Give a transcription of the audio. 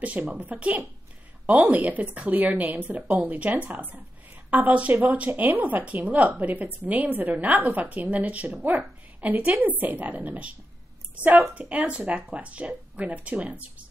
B'shemot muvakim. Only if it's clear names that only Gentiles have. Aval shemot she'ein muvakim lo. But if it's names that are not muvakim, then it shouldn't work. And it didn't say that in the Mishnah. So to answer that question, we're going to have two answers.